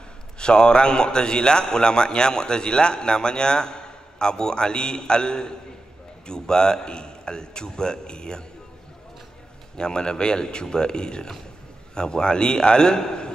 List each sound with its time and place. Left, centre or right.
0.4 s a man's voice: left
9.8 s a man's voice: left